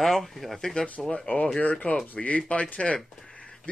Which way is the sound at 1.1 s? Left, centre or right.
Left.